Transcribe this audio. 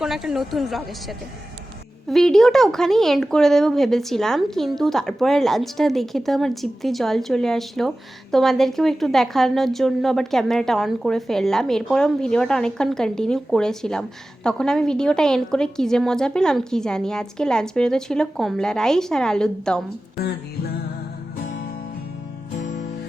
কোনো একটা নতুন ব্লগের সাথে। ভিডিওটা ওখানেই এন্ড করে দেবো ভেবেছিলাম, কিন্তু তারপরে লাঞ্চটা দেখে তো আমার জিভতে জল চলে আসলো। তোমাদেরকেও একটু দেখানোর জন্য আবার ক্যামেরাটা অন করে ফেললাম। এরপর আমি ভিডিওটা অনেকক্ষণ কন্টিনিউ করেছিলাম। তখন আমি ভিডিওটা এন্ড করে কী যে মজা পেলাম কি জানি। আজকে লাঞ্চ বেরোতে ছিল কমলা রাইস আর আলুর দম।